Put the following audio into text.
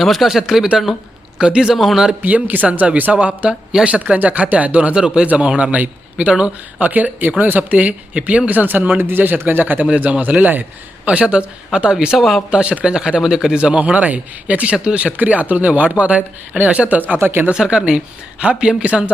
नमस्कार शेतकरी मित्रांनो, कधी जमा होणार PM किसानचा 20वा हप्ता? या शेतकऱ्यांच्या खात्यात 2000 रुपये जमा होणार नाहीत. मित्रांनो, अखेर 19 हप्ते हे PM किसान सन्मान निधीच्या शेतकऱ्यांच्या खात्यामध्ये जमा झालेले आहेत. अशातच आता 20वा हप्ता शेतकऱ्यांच्या खात्यामध्ये कधी जमा होणार आहे याची शेतकरी आतुरतेने वाट पाहत आहेत. आणि अशातच आता केंद्र सरकारने हा PM किसानचा